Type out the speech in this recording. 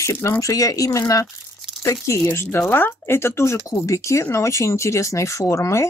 Потому что я именно такие ждала. Это тоже кубики, но очень интересной формы.